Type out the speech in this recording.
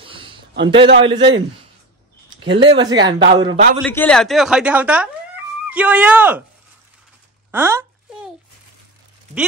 अनि त्यही त अहिले चाहिँ खेल्दै बसेको हामी बाबुहरूमा। बाबुले के ल्यायो त्यो खै देखाउ त, के हो यो? हँ?